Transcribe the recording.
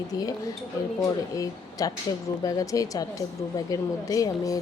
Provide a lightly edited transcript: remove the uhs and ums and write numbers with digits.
দিয়ে এরপর এই চারটে গ্রো ব্যাগ আছে, এই চারটে গ্রো ব্যাগের মধ্যেই আমি।